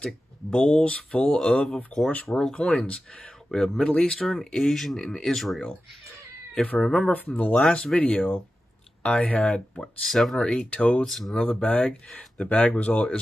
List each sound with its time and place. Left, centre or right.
0.0 s speech: centre
3.4 s speech: centre
6.8 s speech: centre
7.1 s speech: left
10.0 s speech: centre
10.3 s speech: centre
11.1 s speech: centre
11.3 s speech: left